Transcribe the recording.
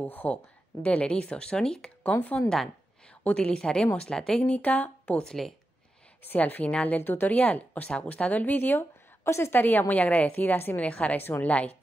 Dibujo del erizo Sonic con fondant. Utilizaremos la técnica puzzle. Si al final del tutorial os ha gustado el vídeo, os estaría muy agradecida si me dejarais un like.